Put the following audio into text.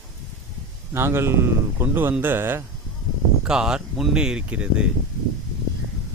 நாங்கள் கொண்டு வந்த கார் முன்னே இருக்கிறது.